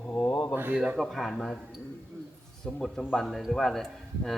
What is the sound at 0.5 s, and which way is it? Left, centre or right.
Speech, right.